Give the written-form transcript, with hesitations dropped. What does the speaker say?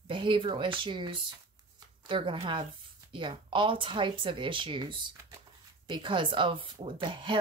behavioral issues. They're going to have, yeah, all types of issues because of the